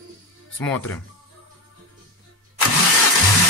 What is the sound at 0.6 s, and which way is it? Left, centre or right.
Speech, centre.